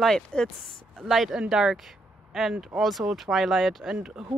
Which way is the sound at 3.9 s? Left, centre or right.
Right.